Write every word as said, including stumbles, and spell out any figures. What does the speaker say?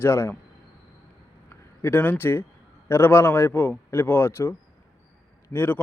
విద్యాలయం. ఇటు నుంచి ఎర్రబాలెం వైపు వెళ్ళిపోవచ్చు. నీరు.